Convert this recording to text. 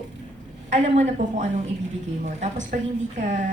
Alam mo na po kung anong ibibigay mo. Tapos pag hindi ka